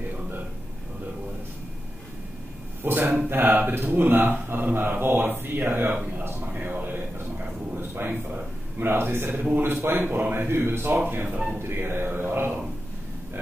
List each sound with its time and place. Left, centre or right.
2.8 s speech: right
6.4 s a sound: right
8.7 s speech: right
9.8 s speech: right
11.1 s speech: right